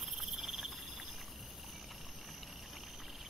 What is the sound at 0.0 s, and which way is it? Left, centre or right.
Cricket, centre.